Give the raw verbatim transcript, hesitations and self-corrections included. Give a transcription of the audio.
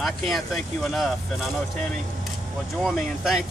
I can't thank you enough, and I know Tammy will join me in thanking.